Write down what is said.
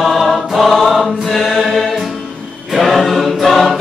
Bamne.